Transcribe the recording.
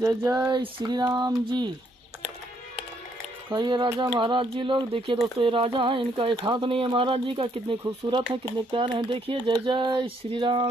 जय जय श्री राम जी। खाइए राजा महाराज जी लोग। देखिए दोस्तों ये राजा हैं, इनका एक हाथ नहीं है महाराज जी का। कितने खूबसूरत हैं, कितने प्यारे हैं। देखिए जय जय श्री राम।